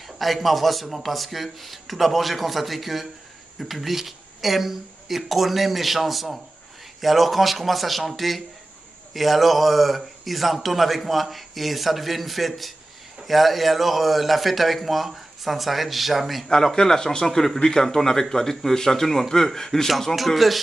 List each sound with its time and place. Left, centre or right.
0.0 s a man's voice: centre
16.4 s a man's voice: left; by 20.5 s centre